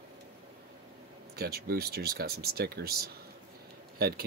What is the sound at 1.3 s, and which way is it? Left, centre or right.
Speech, right.